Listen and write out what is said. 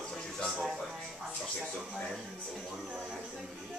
But you've done both legs. Okay, so bend one leg at the knee.